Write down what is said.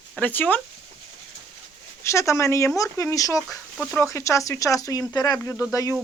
Раціон. Ще там в мене є моркви мішок, потрохи час від часу їм тереблю, додаю.